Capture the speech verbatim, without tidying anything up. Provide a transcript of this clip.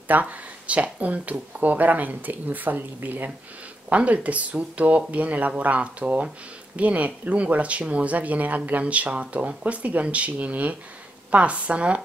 C'è un trucco veramente infallibile. Quando il tessuto viene lavorato, viene lungo la cimosa, viene agganciato. Questi gancini passano.